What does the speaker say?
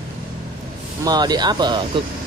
M điện áp ở cực.